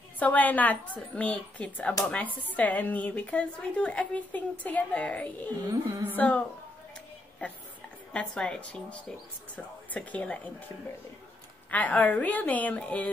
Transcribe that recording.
So why not make it about my sister and me, because we do everything together. Yay. So that's why I changed it to Kayla and Kimberly. And our real name is